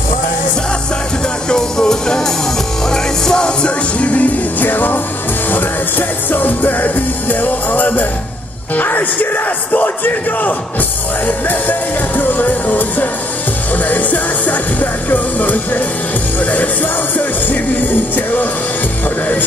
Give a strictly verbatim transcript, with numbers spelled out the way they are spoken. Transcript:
Ona je zásah na komoře, ona je sval, co živí tělo, ona je vše, co mé být mělo, ale ne. A ještě raz, pojď Jirko! Ona je nebe jako moře, ona je zásah na komoře, ona je sval, co živí tělo, ona je